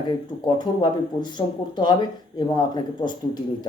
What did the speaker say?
একটু কঠোরভাবে পরিশ্রম করতে হবে এবং আপনাকে প্রস্তুতি নিতে।